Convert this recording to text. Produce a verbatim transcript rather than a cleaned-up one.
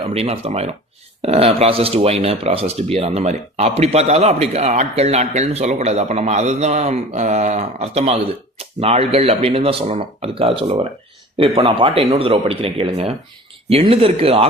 அப்படின்னு அர்த்தமாயிரும். Processed wine, processed pier, அந்த மாதிரி. அப்படி பார்த்தாலும் அப்படி ஆட்கள் நாட்கள்னு சொல்லக்கூடாது. அப்போ நம்ம அதை தான் அர்த்தமாகுது, நாள்கள் அப்படின்னு தான் சொல்லணும். அதுக்காக சொல்ல வரேன். இப்போ நான் பாட்டை இன்னொரு தடவை படிக்கிறேன், கேளுங்க. எண்ணுதற்கு.